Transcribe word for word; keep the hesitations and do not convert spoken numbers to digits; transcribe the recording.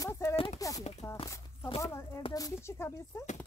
Ama severek yapıyor ha. Sabahla evden bir çıkabilsem.